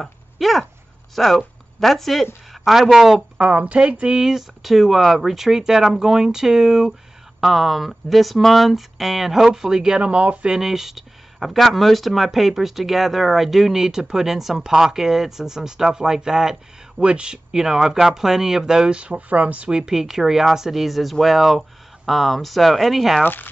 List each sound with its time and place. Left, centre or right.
0.0 s a sound: centre
1.1 s speech: centre
3.3 s speech: right
4.2 s speech: centre
7.3 s speech: centre
9.9 s speech: right
10.6 s speech: centre
17.0 s speech: right
17.5 s speech: centre
18.9 s speech: right
19.7 s speech: centre
23.2 s speech: left